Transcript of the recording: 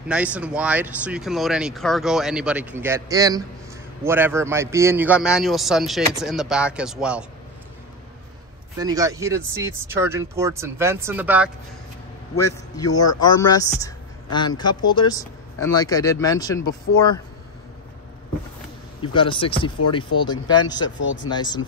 Nice and wide, so you can load any cargo, anybody can get in, whatever it might be. And you got manual sunshades in the back as well. Then you got heated seats, charging ports, and vents in the back with your armrest and cup holders. And like I did mention before, you've got a 60/40 folding bench that folds nice and